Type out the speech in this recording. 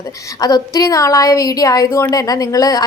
അത് ഒത്തിരി നാളായ വീഡിയോ ആയതുകൊണ്ട് തന്നെ നിങ്ങൾ.